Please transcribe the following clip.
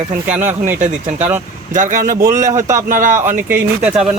কেন এখন এটা দিচ্ছেন? কারণ যার কারণে বললে হয়তো আপনারা অনেকেই নিতে চাবেন।